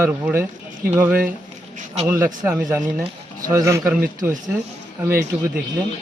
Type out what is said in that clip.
উপরে কিভাবে আগুন লাগছে আমি জানি না। 6 জনকার মৃত্যু হয়েছে, আমি এইটুকু দেখলাম।